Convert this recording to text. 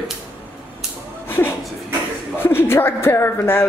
If you like. Drug paraphernalia.